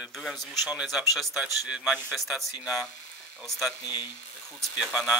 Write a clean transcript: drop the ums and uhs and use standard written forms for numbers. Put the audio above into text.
Byłem zmuszony zaprzestać manifestacji na ostatniej hucpie pana